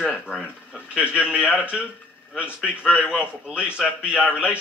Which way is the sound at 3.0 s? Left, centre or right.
Right.